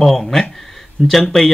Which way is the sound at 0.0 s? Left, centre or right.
Centre.